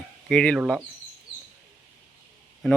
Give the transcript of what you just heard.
കീഴിലുള്ള.